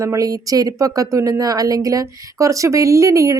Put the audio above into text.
നമ്മൾ ഈ ചെരുപ്പൊക്കെ തുന്നുന്ന അല്ലെങ്കിൽ കുറച്ച് വലിയ നീഡിൽ.